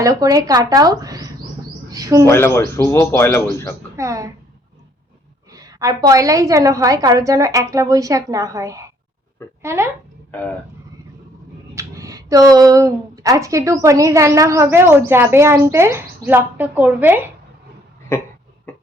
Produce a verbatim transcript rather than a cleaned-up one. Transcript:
ভালো করে কাটাও, সুন্দর। পয়লা বৈশাখ, শুভ পয়লা বৈশাখ। হ্যাঁ, আর পয়লাই যেন হয়, কারোর যেন একলা বৈশাখ না হয়, হ্যাঁ না? হ্যাঁ। তো আজকে একটু পনির রান্না হবে, ও যাবে আনতে, ব্লগটা করবে।